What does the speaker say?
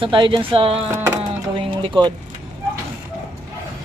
Tayo dyan sa gawing likod.